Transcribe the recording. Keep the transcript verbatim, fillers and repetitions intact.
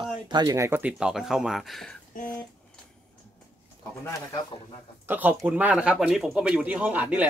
ถ้ายังไงก็ติดต่อกันเข้ามา ขอบคุณมากนะครับ ขอบคุณมากครับ ก็ขอบคุณมากนะครับ วันนี้ผมก็มาอยู่ที่ห้องอัดนี่แหละ